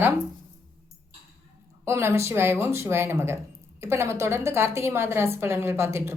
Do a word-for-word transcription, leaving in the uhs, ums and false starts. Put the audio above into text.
ஓம் நம சிவாய, ஓம் சிவாய நமக. இப்போ நம்ம தொடர்ந்து கார்த்திகை மாத ராசி பலன்கள் பார்த்துட்டு.